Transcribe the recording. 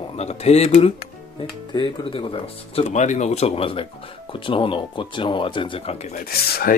なんかテーブルね、テーブルでございます。ちょっと周りの、ちょっとごめんなさいね。こっちの方は全然関係ないです。はい。